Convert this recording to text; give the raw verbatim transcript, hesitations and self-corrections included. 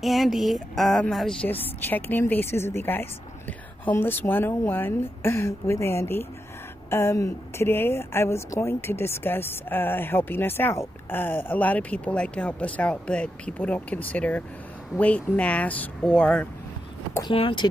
Andy, um, I was just checking in bases with you guys. Homeless one oh one with Andy. Um, today I was going to discuss, uh, helping us out. Uh, a lot of people like to help us out, but people don't consider weight, mass, or quantity.